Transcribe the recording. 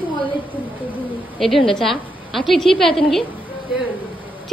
ಎಡ್ಡೆ ಉಂಡ ಚಾ? ಅಕ್ಲಿ ಚೀಪೆ ಆತನಿಗೆ.